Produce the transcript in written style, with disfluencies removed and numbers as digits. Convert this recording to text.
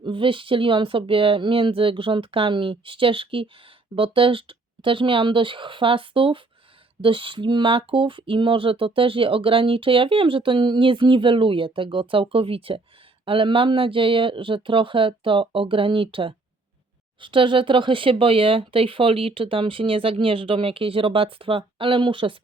Wyścieliłam sobie między grządkami ścieżki, bo też miałam dość chwastów, dość ślimaków i może to też je ograniczę. Ja wiem, że to nie zniweluje tego całkowicie, ale mam nadzieję, że trochę to ograniczę. Szczerze trochę się boję tej folii, czy tam się nie zagnieżdżą jakieś robactwa, ale muszę.